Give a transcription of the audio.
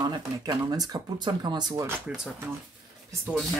Nicht meckern. Und wenn es kaputt sind, kann man so als Spielzeug noch Pistolen her.